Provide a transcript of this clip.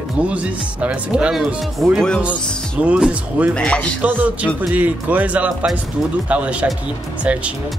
Luzes, na verdade isso aqui não é luz, ruivos, luzes, ruivos, de todo tipo de coisa, ela faz tudo, tá? Vou deixar aqui certinho.